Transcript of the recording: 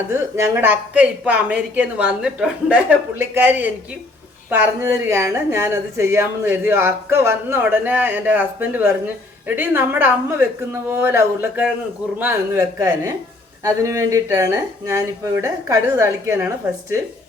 അത് ഞങ്ങളുടെ അക്ക ഇപ്പോൾ അമേരിക്കയിൽ നിന്ന് വന്നിട്ടുണ്ട്. പുള്ളിക്കാരി എനിക്ക് പറഞ്ഞു തരികയാണ്. ഞാനത് ചെയ്യാമെന്ന് കരുതി. അക്ക വന്ന ഉടനെ എന്റെ ഹസ്ബൻഡ് പറഞ്ഞ്, എടി നമ്മുടെ അമ്മ വെക്കുന്ന പോലെ ഉരുളക്കിഴങ്ങ് കുറുമ ഒന്ന് വെക്കാൻ. അതിന് വേണ്ടിയിട്ടാണ് ഞാനിപ്പോൾ ഇവിടെ കടുക് താളിക്കാനാണ് ഫസ്റ്റ്.